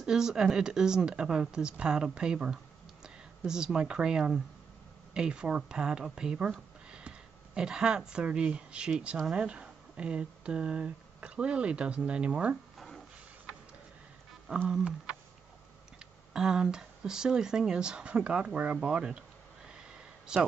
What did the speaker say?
Is and it isn't about this pad of paper. This is my Krayon A4 pad of paper. It had 30 sheets on it. It clearly doesn't anymore. And the silly thing is, I forgot where I bought it. So